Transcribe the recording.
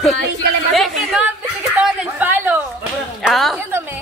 Ay, ¿qué le pasó? Es que no, pensé que estaba en el palo. Ah.